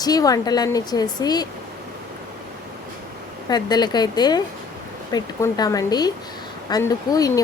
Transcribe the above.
వంటలన్నీ చేసి పెద్దలకైతే పెట్టుకుంటామండి. అందుకు ఇన్ని.